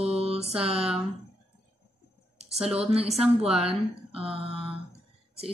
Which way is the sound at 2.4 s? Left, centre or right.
Right.